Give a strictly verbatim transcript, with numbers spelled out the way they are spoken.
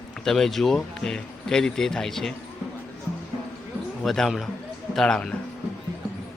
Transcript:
તમે જુઓ કે કઈ રીતે થાય છે વધામણા તળાવના.